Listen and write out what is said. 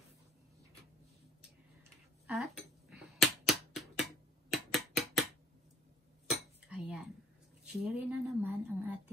At ayan, cherry na naman ang ating